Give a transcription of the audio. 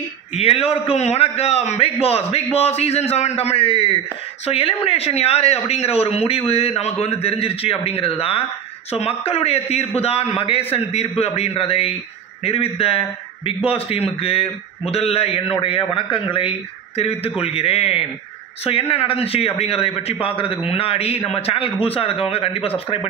எல்லோருக்கும் வணக்கம். Bigg Boss season 7 Tamil. So elimination யார் அப்படிங்கிற ஒரு முடிவு நமக்கு வந்து தெரிஞ்சிருச்சு அப்படிங்கிறது தான். ஸோ மக்களுடைய தீர்ப்பு தான் மகேசன் தீர்ப்பு அப்படின்றதை நிரூபித்த பிக் பாஸ் டீமுக்கு முதல்ல என்னுடைய வணக்கங்களை தெரிவித்துக் கொள்கிறேன். ஸோ என்ன நடந்துச்சு அப்படிங்கிறதை பற்றி பார்க்குறதுக்கு முன்னாடி நம்ம சேனலுக்கு புதுசாக இருக்கவங்க கண்டிப்பாக சப்ஸ்கிரைப்.